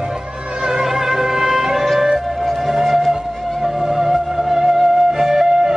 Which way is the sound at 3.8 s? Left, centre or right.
Centre.